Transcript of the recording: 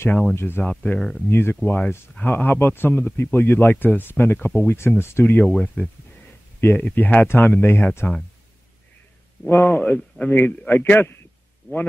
Challenges out there, music-wise. How about some of the people you'd like to spend a couple weeks in the studio with if you had time and they had time? Well, I mean, I guess one